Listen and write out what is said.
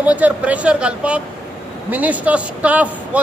सीएमाचेर pressure घालपाक minister staff.